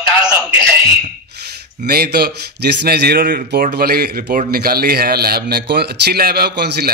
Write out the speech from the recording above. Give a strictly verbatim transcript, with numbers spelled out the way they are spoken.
चार सौ के है ही। नहीं तो जिसने जीरो रिपोर्ट वाली रिपोर्ट निकाली है लैब ने, कौन अच्छी लैब है वो, कौन सी लैब?